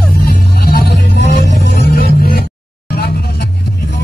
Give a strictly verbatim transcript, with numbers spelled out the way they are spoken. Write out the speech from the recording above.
(no speech)